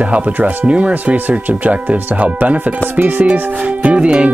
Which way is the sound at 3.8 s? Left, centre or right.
Right.